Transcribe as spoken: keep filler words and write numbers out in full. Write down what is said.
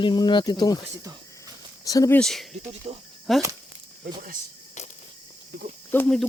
Muna natin itong... Bakas ito. Saan na ba yun si... Dito, dito. Ha? May bakas. Dugo. Ito, may dugo.